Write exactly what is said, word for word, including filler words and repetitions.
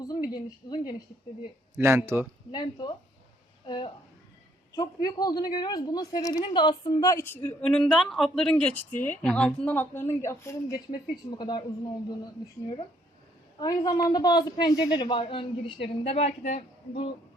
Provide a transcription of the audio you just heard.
Uzun bir geniş, uzun genişlikte bir Lento. E, lento. E, çok büyük olduğunu görüyoruz. Bunun sebebinin de aslında iç, önünden atların geçtiği, yani Hı hı. altından atlarının atların geçmesi için bu kadar uzun olduğunu düşünüyorum. Aynı zamanda bazı pencereleri var ön girişlerinde. Belki de bu.